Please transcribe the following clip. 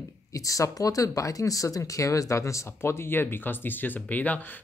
It's supported, but I think certain carriers doesn't support it yet because it's just a beta.